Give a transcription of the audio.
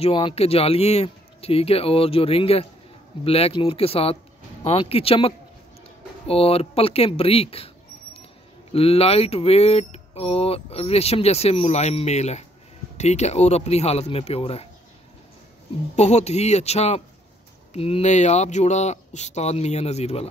जो आंख के जालियाँ हैं, ठीक है, और जो रिंग है ब्लैक नूर के साथ, आंख की चमक और पलकें बारीक, लाइट वेट और रेशम जैसे मुलायम मेल है, ठीक है, और अपनी हालत में प्योर है। बहुत ही अच्छा नायाब जोड़ा उस्ताद मियाँ नज़ीर वाला।